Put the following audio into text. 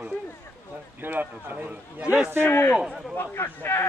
Nie latał samolot. Źle z tyłu!